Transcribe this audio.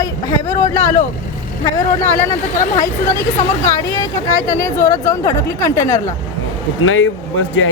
Highway रोडला आलो. Highway रोडला आल्यानंतर त्याला माहीत सुद्धा नाही की समोर गाडी आहे का काय, त्याने जोरात जाऊन धडकली कंटेनरला. कुठनंही बस जी आहे.